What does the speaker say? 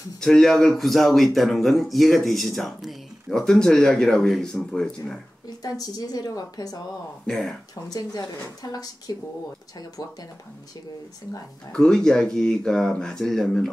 전략을 구사하고 있다는 건 이해가 되시죠? 네. 어떤 전략이라고 여기서 보여지나요? 일단 지지 세력 앞에서 네. 경쟁자를 탈락시키고 자기가 부각되는 방식을 쓴 거 아닌가요? 그 이야기가 맞으려면.